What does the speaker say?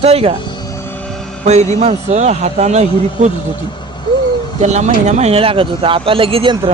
आहे का? पहिली माणसं हातानं हिरी खोदत होती, त्यांना महिन्या महिन्या लागत होता. आता लगेच यंत्र.